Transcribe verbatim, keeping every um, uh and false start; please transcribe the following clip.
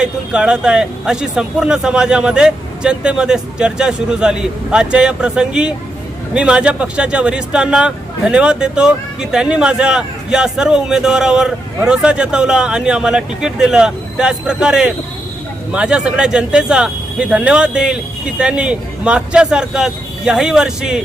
इथून काढत आहे, अशी संपूर्ण समाजामध्ये, जनतेमध्ये चर्चा सुरू झाली. आजच्या या प्रसंगी मी माझ्या पक्षाच्या वरिष्ठांना धन्यवाद देतो की त्यांनी माझ्या या सर्व उमेदवारावर भरोसा जतवला आणि आम्हाला तिकीट दिलं. त्याचप्रकारे माझ्या सगळ्या जनतेचा मी धन्यवाद देईल की त्यांनी मागच्यासारखाच याही वर्षी.